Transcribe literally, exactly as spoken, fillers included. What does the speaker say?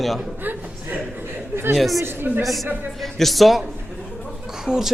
Nie. Wiesz co? Kurczę.